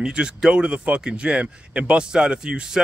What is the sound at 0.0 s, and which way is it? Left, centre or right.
Speech, centre.